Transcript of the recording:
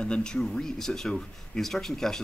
And then so the instruction cache